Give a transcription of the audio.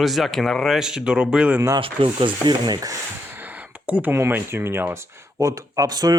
Друзяки, нарешті доробили наш пилкозбірник. Купу моментів мінялось. От абсолютно.